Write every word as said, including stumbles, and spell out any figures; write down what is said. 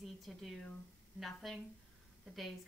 To do nothing. The days